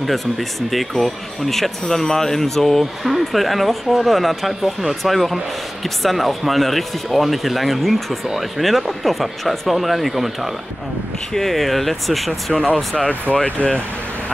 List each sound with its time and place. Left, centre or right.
0.0 s speech: centre
13.3 s speech: left